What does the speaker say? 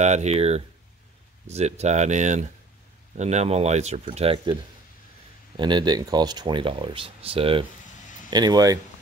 Here, zip tied in, and now my lights are protected, and it didn't cost $20. So anyway,